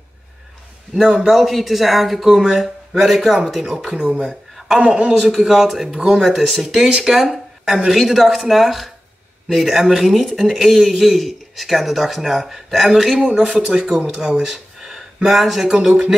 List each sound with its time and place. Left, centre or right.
1.0 s speech: centre; by 4.3 s right
4.3 s a sound: centre
4.8 s speech: right
13.2 s speech: right
14.5 s a sound: centre
15.2 s speech: centre
15.7 s speech: centre